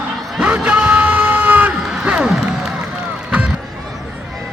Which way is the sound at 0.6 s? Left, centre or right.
Centre.